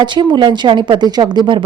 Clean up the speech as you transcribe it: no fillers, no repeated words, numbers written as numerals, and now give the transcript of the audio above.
मुलांची आणि पतीची अगदी भरभरून.